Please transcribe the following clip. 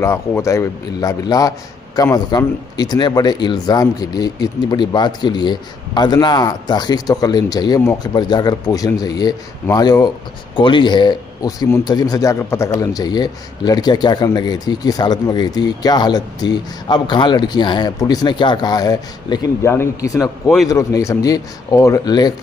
ला कुव्वता इल्ला बिल्लाह। कम अज़ कम इतने बड़े इल्ज़ाम के लिए, इतनी बड़ी बात के लिए अदना तहक़ीक़ तो कर लेनी चाहिए, मौके पर जाकर पूछना चाहिए, वहाँ जो कॉलेज है उसकी मुंतज़िम से जाकर पता कर लेना चाहिए लड़कियाँ क्या करने गई थी, किस हालत में गई थी, क्या हालत थी, अब कहाँ लड़कियाँ हैं, पुलिस ने क्या कहा है। लेकिन जाने की किसी ने कोई ज़रूरत नहीं समझी और लेख।